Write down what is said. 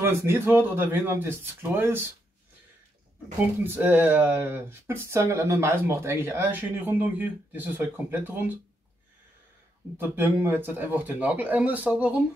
Wenn es nicht hat oder wenn einem das zu klar ist, kommt ein Spitzzangerl, ein normales macht eigentlich auch eine schöne Rundung hier. Das ist halt komplett rund. Und da biegen wir jetzt halt einfach den Nagel einmal sauber rum.